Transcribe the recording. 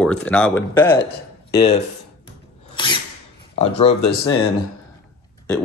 And I would bet if I drove this in, it